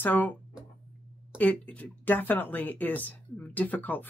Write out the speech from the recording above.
So it definitely is difficult.